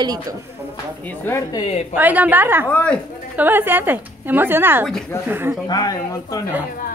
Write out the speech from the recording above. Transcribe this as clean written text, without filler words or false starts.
Y suerte. Oye, don Barra, ¿cómo se siente? ¿Emocionado? Ay, un montón.